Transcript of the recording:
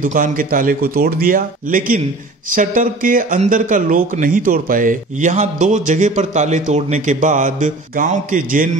दुकान के ताले को तोड़ दिया, लेकिन शटर के अंदर का लॉक नहीं तोड़ पाए। यहाँ दो जगह पर ताले तोड़ने के बाद गांव के जैन।